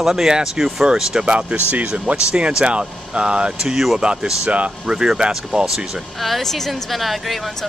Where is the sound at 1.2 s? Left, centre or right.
Right.